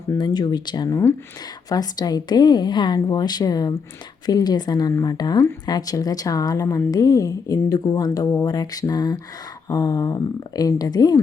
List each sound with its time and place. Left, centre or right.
0.2 s a woman's voice: left
1.7 s a woman's voice: left